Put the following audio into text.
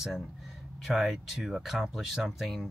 And try to accomplish something.